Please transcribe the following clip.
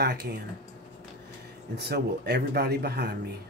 I can. And so will everybody behind me.